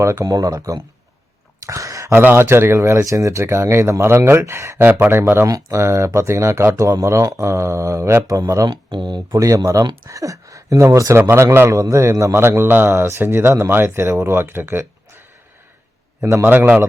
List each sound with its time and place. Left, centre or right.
0.0 s speech: right
0.3 s speech: right
1.6 s a sound: right
2.1 s speech: right
4.8 s speech: right
5.5 s speech: right
8.9 s speech: right
10.1 s speech: right
16.4 s a man's voice: right